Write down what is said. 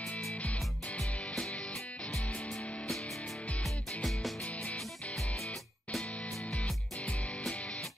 (no speech)